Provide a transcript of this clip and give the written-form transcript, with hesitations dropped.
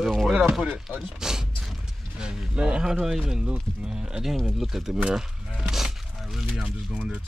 Where did I put it? Oh, just Man, how do I even look, man? I didn't even look at the mirror. Man, I really am just going there.